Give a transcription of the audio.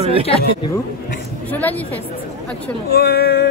Et vous? Je manifeste actuellement. Ouais.